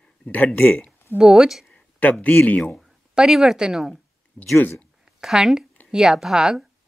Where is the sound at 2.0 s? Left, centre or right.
Left.